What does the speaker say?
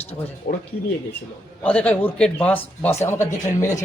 চেষ্টা করেছে। ওরা কি নিয়ে গেছিল? ওদের কাছে উর্কেট বাঁশ, বাঁশে আমাকে দেখলেন মেরেছে।